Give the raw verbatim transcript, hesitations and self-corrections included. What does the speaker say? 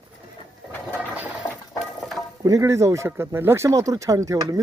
कुणीकडे जाऊ शकत नाही. लक्ष मात्र छान ठेवलं मी.